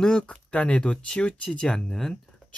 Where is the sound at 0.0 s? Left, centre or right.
Centre.